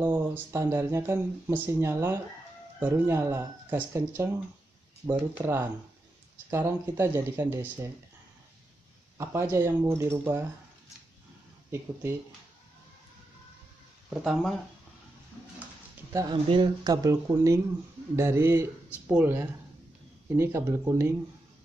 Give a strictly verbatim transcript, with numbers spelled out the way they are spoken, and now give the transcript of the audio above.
Standarnya kan mesin nyala baru nyala, gas kenceng baru terang. Sekarang kita jadikan D C. Apa aja yang mau dirubah? Ikuti. Pertama, kita ambil kabel kuning dari spool ya. Ini kabel kuning.